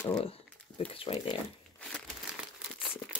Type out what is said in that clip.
Oh, the book is right there. Let's see.